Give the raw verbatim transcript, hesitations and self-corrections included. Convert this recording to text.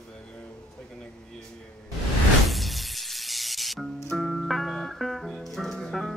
Take a nigga, yeah, yeah, yeah.